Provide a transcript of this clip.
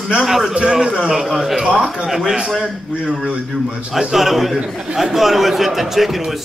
Never attended a talk on the Wasteland? We don't really do much. I thought it was that the chicken was.